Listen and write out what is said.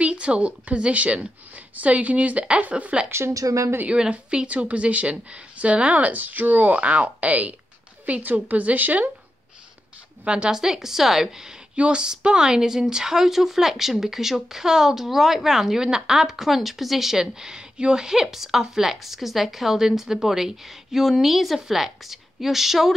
Fetal position. So you can use the F of flexion to remember that you're in a fetal position. So now let's draw out a fetal position. Fantastic. So your spine is in total flexion because you're curled right round. You're in the ab crunch position. Your hips are flexed because they're curled into the body. Your knees are flexed. Your shoulders